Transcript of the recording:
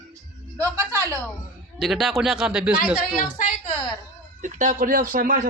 डोकं चालव. तिकडे टाकून एखादा बिझनेस काहीतरी तू. व्यवसाय कर. तिकडे टाकून व्यवसाय माझ्या.